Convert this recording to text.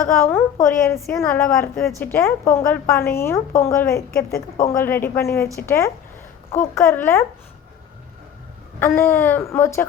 மிளகாவும் பொரி அரிசியும் நல்லா வறுத்து வச்சுட்டேன். பொங்கல் பானையும் பொங்கல் வைக்கிறதுக்கு பொங்கல் ரெடி பண்ணி வச்சுட்டேன். குக்கரில் அந்த மொச்சை.